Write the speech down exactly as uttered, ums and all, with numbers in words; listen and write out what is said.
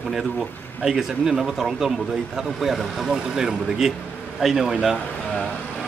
ꯑꯗꯨꯕꯨ ꯑꯩꯒ ꯆꯠꯃꯤꯟꯅꯅꯕ ꯊꯧꯔꯥꯡ ꯇꯧꯔꯝꯕꯗꯣ ꯑꯩ ꯊꯥꯗꯣꯛꯄ ꯌꯥꯗꯕ ꯊꯕꯛ ꯑꯃꯈꯛ ꯂꯩꯔꯝꯕꯗꯒꯤ ꯑꯩꯅ ꯑꯣꯏꯅ।